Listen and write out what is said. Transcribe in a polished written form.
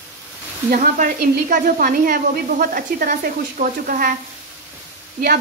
यहाँ पर इमली का जो पानी है वो भी बहुत अच्छी तरह से खुश्क हो चुका है। ये आप।